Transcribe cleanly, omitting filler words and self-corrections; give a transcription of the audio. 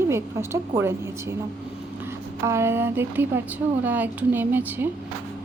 ব্রেকফাস্টটা করে নিয়েছিলাম। আর দেখতেই পাচ্ছ ওরা একটু নেমেছে।